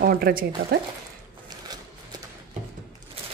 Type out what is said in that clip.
Order ചെയ്തത്.